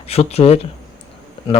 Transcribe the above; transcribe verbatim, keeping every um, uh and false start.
সূত্রের।